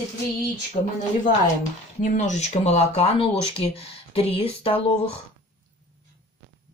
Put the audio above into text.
3 яичка мы наливаем немножечко молока, ну ложки 3 столовых.